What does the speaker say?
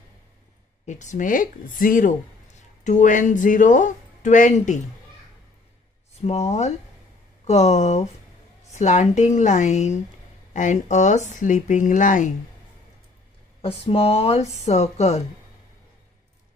It's make 0. 2 and 0, 20. Small curve, slanting line and a sleeping line. A small circle.